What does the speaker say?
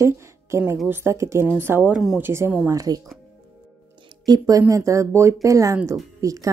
Que me gusta, que tiene un sabor muchísimo más rico. Y pues mientras voy pelando, picando.